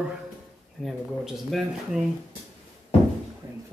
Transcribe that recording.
Then you have a gorgeous bathroom.